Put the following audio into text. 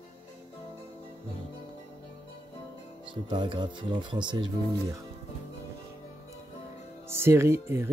Ce paragraphe en français, je vais vous le lire. Série et